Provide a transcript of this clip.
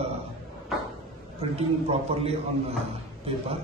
Printing properly on paper.